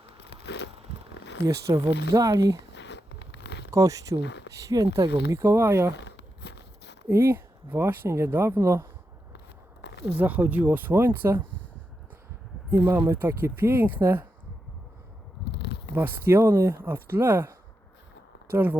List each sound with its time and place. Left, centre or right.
1.5 s speech: right
3.7 s speech: right
5.3 s speech: right
7.1 s speech: right
10.2 s speech: right
12.7 s speech: right
16.0 s speech: right
18.5 s speech: right